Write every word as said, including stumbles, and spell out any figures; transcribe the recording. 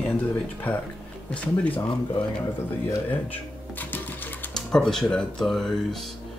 End of each pack. There's somebody's arm going over the uh, edge. Probably should add those.